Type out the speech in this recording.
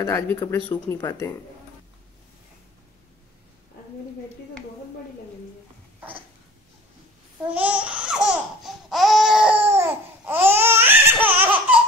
आज भी कपड़े सूख नहीं पाते हैं। आज मेरी बेटी तो बहुत बड़ी लग रही है।